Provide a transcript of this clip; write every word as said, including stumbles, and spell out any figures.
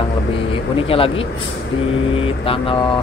Lebih uniknya lagi, di tunnel.